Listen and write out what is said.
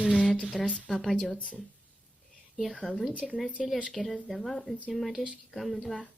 На этот раз попадется. Ехал Лунтик на тележке, раздавал он всем орешки, кому два.